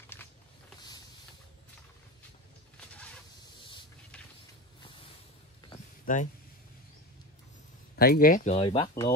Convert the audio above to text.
Đây. Thấy ghét rồi bắt luôn.